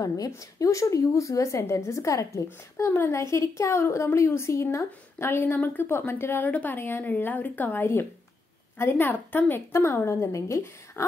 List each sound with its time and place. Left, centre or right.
0.4 s a woman's voice: left
6.4 s a woman's voice: left
7.8 s a woman's voice: left
9.7 s a woman's voice: left